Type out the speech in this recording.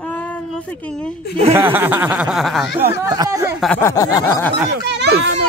Ah, no sé quién es.